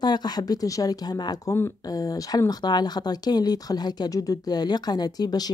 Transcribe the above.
طريقه حبيت نشاركها معكم شحال من خطره، على خاطر كاين اللي يدخل هكا جدد لقناتي باش.